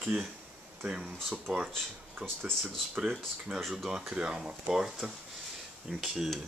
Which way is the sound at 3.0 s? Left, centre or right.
Centre.